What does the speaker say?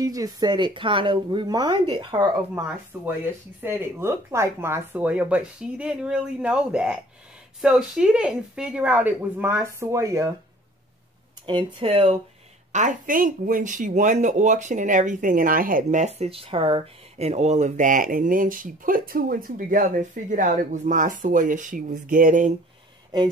She just said it kind of reminded her of MySoya. She said it looked like MySoya, but she didn't really know that. So she didn't figure out it was MySoya until I think when she won the auction and everything, and I had messaged her and all of that. And then she put two and two together and figured out it was MySoya she was getting. And